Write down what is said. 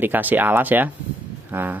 Dikasih alas ya. Nah.